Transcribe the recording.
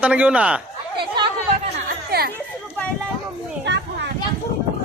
घेऊ ना. 30 रुपयाला आहे मम्मी.